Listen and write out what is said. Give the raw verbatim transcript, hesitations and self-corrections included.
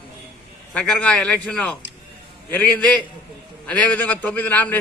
సక్రమంగా ఎలక్షన్ జరిగింది. అదేవిధంగా తొమ్మిది నామినేషన్.